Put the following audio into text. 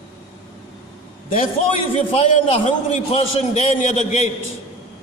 Therefore, if you find a hungry person there near the gate,